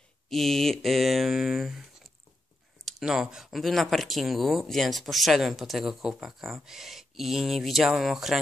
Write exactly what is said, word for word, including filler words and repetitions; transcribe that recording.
I ym, no, on był na parkingu, więc poszedłem po tego kołpaka i nie widziałem ochraniaczy.